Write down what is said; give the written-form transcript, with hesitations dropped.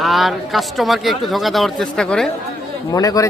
আর কাস্টমারকে একটু ধোকা দেওয়ার চেষ্টা করে, মনে করে।